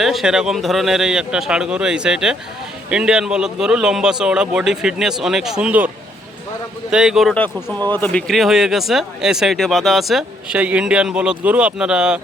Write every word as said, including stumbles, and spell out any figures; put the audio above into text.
সেরকম ধরনের এই একটা ষাড় গরু এই সাইডে, ইন্ডিয়ান বলদ গরু, লম্বা চওড়া, বডি ফিটনেস অনেক সুন্দর। তো এই গরুটা খুব সম্ভবত বিক্রি হয়ে গেছে, এই সাইডে বাঁধা আছে সেই ইন্ডিয়ান বলদ গরু। আপনারা।